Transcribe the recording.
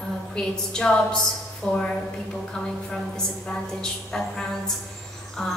Creates jobs for people coming from disadvantaged backgrounds.